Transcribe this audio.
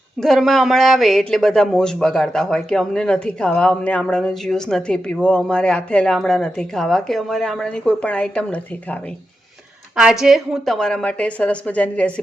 ઘરમાં આમળા આવે એટલે બધા મોજ બગાડતા હોય કે અમને નથી ખાવા, અમને આમળાનો જ્યુસ નથી પીવો, અમારે આથેલા આમળા નથી ખાવા કે અમારે આમળાની કોઈ પણ આઈટમ નથી ખાવી. આજે હું તમારા માટે સરસ મજાની રેસીપી.